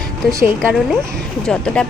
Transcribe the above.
তো সেই কারণে যতটা